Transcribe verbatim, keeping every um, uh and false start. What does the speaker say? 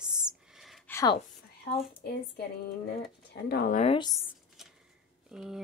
Health. Health is getting ten dollars. And